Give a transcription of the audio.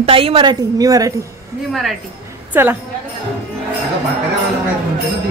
ताई मराठी, मी मराठी. मी मराठी. चला.